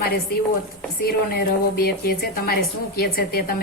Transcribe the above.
તમારે શીરો ને રવો બે કે છે, તમારે શું કે છે તે તમે.